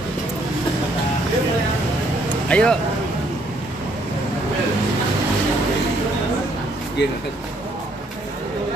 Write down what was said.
Ayo. Iya.